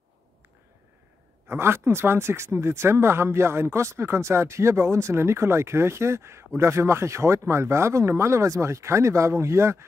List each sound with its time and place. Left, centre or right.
1.5 s speech: right